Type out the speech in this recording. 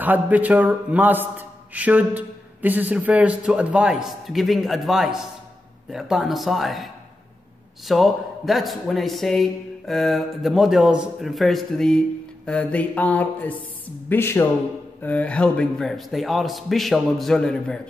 Had better, must, should. This is refers to advice, to giving advice, إعطاء نصائح. So that's when I say the modals refers to they are special helping verbs. They are special auxiliary verbs.